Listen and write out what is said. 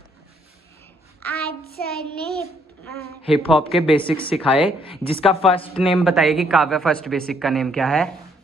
आज सर ने hip hop के बेसिक्स सिखाए, जिसका फर्स्ट नेम बताइए कि काव्या फर्स्ट बेसिक का नेम क्या है?